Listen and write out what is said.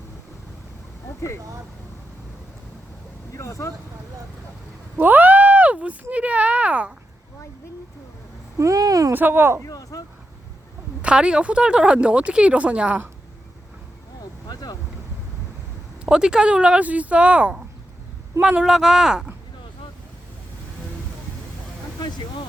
오케이. 일어서. 와, 무슨 일이야? 와, 200m. 저거 일어서. 다리가 후덜덜한데 어떻게 일어서냐? 어, 맞아. 어디까지 올라갈 수 있어? 그만 올라가. 일어서. 한 칸씩. 어.